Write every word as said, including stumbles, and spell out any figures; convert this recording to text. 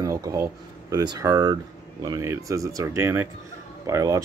Alcohol for this hard lemonade. It says it's organic, biological.